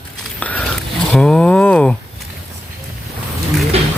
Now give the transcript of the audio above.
โอ้